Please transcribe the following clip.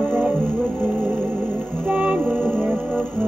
That you would be standing here so.